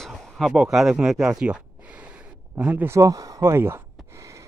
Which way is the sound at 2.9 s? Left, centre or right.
Right.